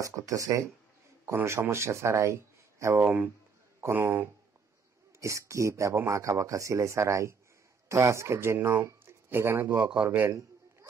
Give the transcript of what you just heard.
করতেছে কোনো সমস্যা ছাড়াই এবং কোনো স্কিপ এবং আঁকা বাঁকা সিলাই ছাড়াই। তো আজকের জন্য এখানে দোয়া করবেন।